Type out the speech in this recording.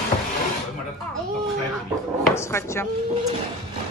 Maar dat begrijp je niet. Schatje.